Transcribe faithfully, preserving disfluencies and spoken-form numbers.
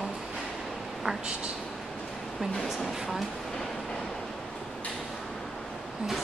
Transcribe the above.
Arched windows on the front. Nice.